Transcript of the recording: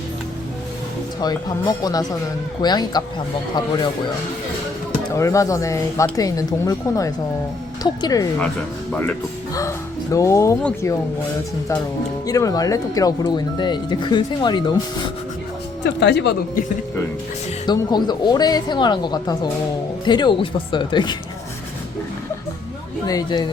저희 밥 먹고 나서는 고양이 카페 한번 가보려고요. 얼마 전에 마트에 있는 동물 코너에서 토끼를 맞아요. 말레토끼. 너무 귀여운 거예요, 진짜로. 이름을 말레토끼라고 부르고 있는데 이제 그 생활이 너무 저 다시 봐도 웃기네. 그러니까. 너무 거기서 오래 생활한 것 같아서 데려오고 싶었어요, 되게. 근데 이제.